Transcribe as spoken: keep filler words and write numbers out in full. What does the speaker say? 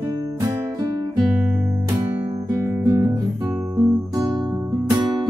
(no speech)